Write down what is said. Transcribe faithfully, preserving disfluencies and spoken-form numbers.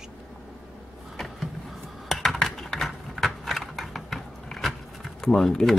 Come on, get in.